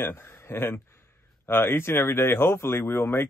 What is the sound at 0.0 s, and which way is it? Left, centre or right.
Speech, left.